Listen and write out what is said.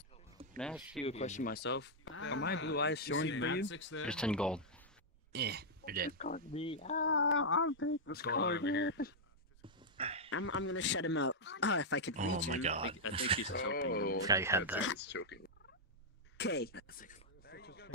Can I ask you a question myself? Are my blue eyes showing for you? There's 10 gold. Eh, you're dead. What's going on over here? I'm gonna shut him up. Oh, if I could reach Oh my him. god. I think he's choking. Oh, I had that. Choking. Okay.